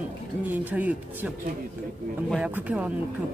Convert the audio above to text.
저희 지역 국회의원 그.